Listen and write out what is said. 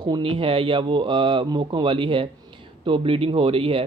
खूनी है या वो मोकों वाली है, तो ब्लीडिंग हो रही है।